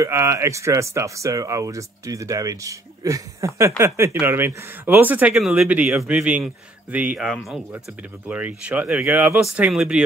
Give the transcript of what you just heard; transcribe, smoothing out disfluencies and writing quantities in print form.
extra stuff, so I will just do the damage. You know what I mean? I've also taken the liberty of moving the, oh, that's a bit of a blurry shot. There we go. I've also taken the liberty